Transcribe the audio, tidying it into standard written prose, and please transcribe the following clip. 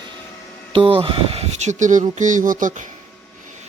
То в чотири руки його так.